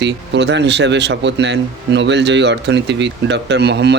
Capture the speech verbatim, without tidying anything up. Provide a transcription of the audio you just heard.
প্রধান হিসাবে শপথ নেন নোবেলজয়ী অর্থনীতিবিদ ডক্টর মোহাম্মদ।